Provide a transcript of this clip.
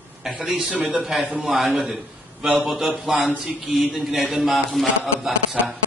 Ella ni symud y peth ymlaen wedyn, fel bod y plant i gyd yn gwneud y math yma o ddata.